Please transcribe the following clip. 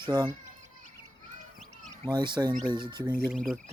Şu an Mayıs ayındayız. 2024.